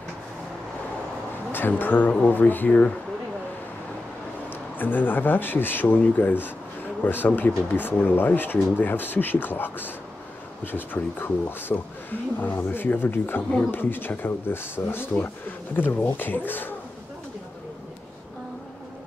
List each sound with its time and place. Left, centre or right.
1.5 s speech: left
4.5 s speech: left